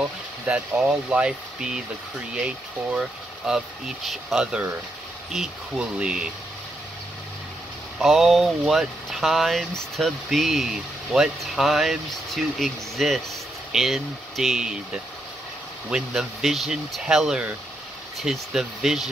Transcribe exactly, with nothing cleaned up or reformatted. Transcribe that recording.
That all life be the creator of each other, equally. Oh, what times to be, what times to exist, indeed. When the vision teller, 'tis the vision.